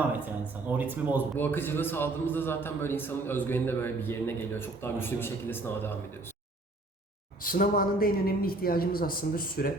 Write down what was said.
Et yani sen. O ritmi bozma. Bu akıcılığı sağladığımızda zaten böyle insanın özgüveni de böyle bir yerine geliyor. Çok daha güçlü bir şekilde sınava devam ediyorsun. Sınav anında en önemli ihtiyacımız aslında süre.